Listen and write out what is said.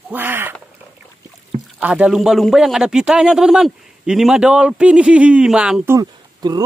Wah, ada lumba-lumba yang ada pitanya teman-teman. Ini mah dolphin, hihi, mantul.